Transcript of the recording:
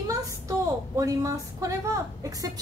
いますとおります。これは exception。